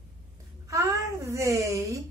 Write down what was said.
Are they?